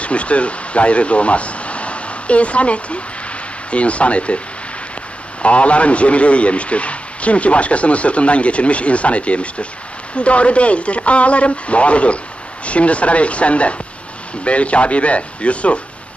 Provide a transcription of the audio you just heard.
Geçmiştir, gayrı doğmaz. İnsan eti? İnsan eti. Ağaların Cemile'yi yemiştir. Kim ki başkasının sırtından geçinmiş insan eti yemiştir. Doğru değildir, ağalarım... Doğrudur. Şimdi sıra belki sende. Belki Habibe, Yusuf.